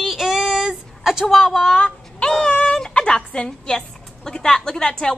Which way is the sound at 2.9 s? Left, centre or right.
Left.